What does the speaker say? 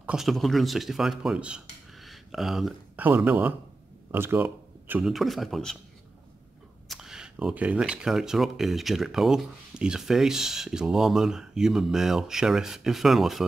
Cost of 165 points. And Helena Miller has got 225 points. Okay, next character up is Jedrick Powell. He's a face, he's a lawman, human male, sheriff, infernal